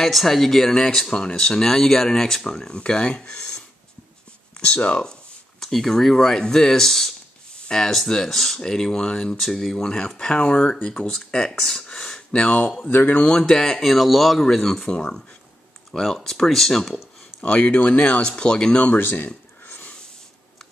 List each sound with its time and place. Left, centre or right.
0.0 s speech: centre
2.7 s speech: left
9.4 s speech: centre
12.3 s speech: left
12.9 s speech: left
13.2 s speech: centre
15.9 s speech: centre
17.4 s speech: left
18.1 s speech: centre
18.9 s a sound: left